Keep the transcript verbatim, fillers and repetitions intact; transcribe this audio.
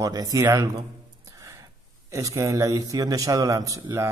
Por decir algo, es que en la edición de Shadowlands la